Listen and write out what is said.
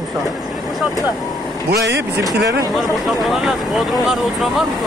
Şurayı boşalttılar. Burayı bizimkileri. Onları boşaltmalar lazım. Bodrumlarda oturan var mı ki?